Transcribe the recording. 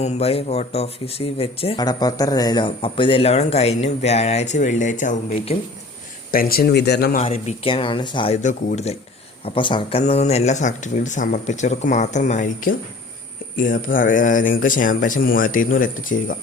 Mumbai fort ഓഫീസിൽ വെച്ച് കടപ്പത്ര ലേലമാവും. അപ്പോൾ ഇതെല്ലാം കഴിഞ്ഞ് വ്യാഴാഴ്ച വെള്ളിയാഴ്ച ആകുമ്പോഴേക്കും പെൻഷൻ വിതരണം ആരംഭിക്കാനാണ് സാധ്യത കൂടുതൽ. അപ്പോൾ സർക്കാർ നൽകുന്ന എല്ലാ സർട്ടിഫിക്കറ്റും സമർപ്പിച്ചവർക്ക് മാത്രമായിരിക്കും അപ്പോൾ നിങ്ങൾക്ക് ക്ഷേമ പെൻഷൻ 3200 എത്തിച്ചേരുക.